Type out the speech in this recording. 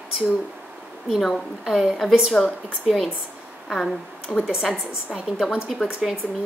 To, you know, a visceral experience with the senses. I think that once people experience the